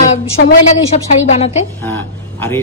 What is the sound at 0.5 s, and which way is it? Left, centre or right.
Speech, left.